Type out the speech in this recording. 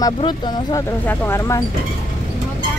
Más bruto nosotros, o sea, con Armando.